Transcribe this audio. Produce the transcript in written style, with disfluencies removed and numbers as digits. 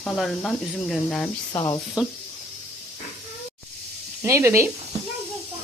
Açmalarından üzüm göndermiş sağ olsun. Ne bebeğim?